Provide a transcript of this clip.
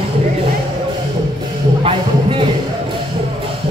ไปทุกที่